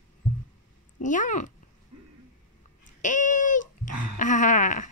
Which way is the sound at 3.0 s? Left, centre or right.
Left.